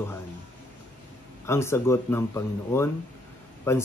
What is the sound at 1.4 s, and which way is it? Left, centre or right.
Speech, centre.